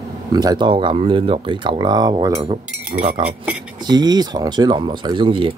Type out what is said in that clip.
唔使多㗎，咁你落幾嚿啦，我就5嚿嚿。至於糖水落唔落水中意。